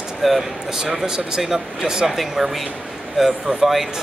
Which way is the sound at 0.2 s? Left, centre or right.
Centre.